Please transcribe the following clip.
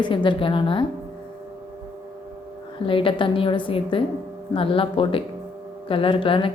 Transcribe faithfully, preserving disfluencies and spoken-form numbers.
சேர்த்துருக்கேன் நான். லைட்டாக தண்ணியோடு சேர்த்து நல்லா போட்டு கலர் கலர்னு.